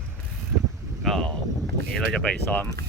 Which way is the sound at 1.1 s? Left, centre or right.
Centre.